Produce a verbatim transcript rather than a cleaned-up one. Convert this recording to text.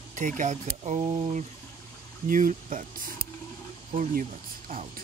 Take out the old new buds, old new buds out.